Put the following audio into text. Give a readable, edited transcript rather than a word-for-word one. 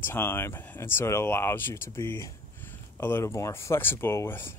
Time. And so it allows you to be a little more flexible with